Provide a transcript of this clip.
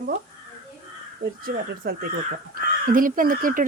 പൊരിച്ച് മറ്റൊരു സ്ഥലത്തേക്ക് വെക്കാം. ഇതിലിപ്പോൾ എന്തൊക്കെ ഇട്ട്?